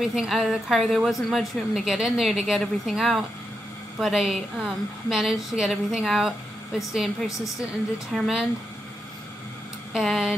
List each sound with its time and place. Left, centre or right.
0.0 s a woman's voice: centre
7.2 s a woman's voice: left
8.1 s a woman's voice: centre
9.9 s a woman's voice: centre